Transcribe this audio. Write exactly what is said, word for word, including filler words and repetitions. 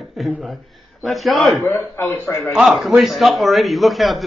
Anyway, let's go. We're at Alex Ray Racing. Oh, can we stop already? Look how.